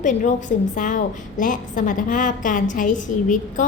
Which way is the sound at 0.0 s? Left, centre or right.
Left.